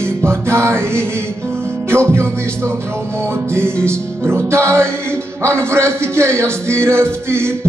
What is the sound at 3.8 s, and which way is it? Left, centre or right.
Music, right.